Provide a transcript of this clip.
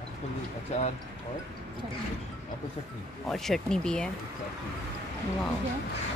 अचार और चटनी। और चटनी भी है। वाह।